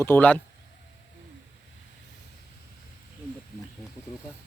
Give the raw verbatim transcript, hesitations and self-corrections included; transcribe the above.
Putulan. Ba't mas puputol ka?